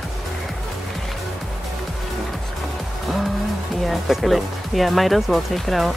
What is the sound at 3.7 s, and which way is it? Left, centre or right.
Speech, centre.